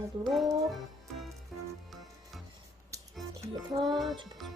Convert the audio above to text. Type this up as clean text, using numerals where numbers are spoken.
되도록 이렇게 해서 접어줍니다.